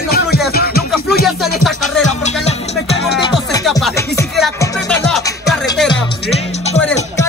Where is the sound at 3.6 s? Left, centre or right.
Centre.